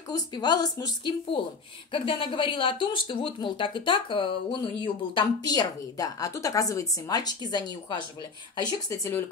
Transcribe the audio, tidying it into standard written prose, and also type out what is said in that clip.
Успевала с мужским полом. Когда она говорила о том, что вот, мол, так и так, он у нее был там первый, да, а тут, оказывается, и мальчики за ней ухаживали. А еще, кстати, Лёлька